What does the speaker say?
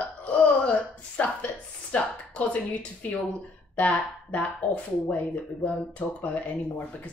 Stuff that's stuck, causing you to feel that awful way that we won't talk about anymore because